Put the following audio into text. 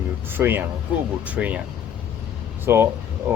မျိုး train ရတော့ကိုယ့်ကိုယ် train ရဆိုတော့ဟို။